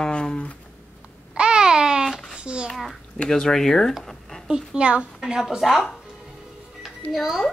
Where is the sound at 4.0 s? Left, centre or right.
Centre.